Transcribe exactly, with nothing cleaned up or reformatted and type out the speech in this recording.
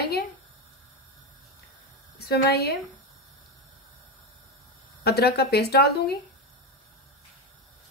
इसमें मैं ये अदरक का पेस्ट डाल दूंगी।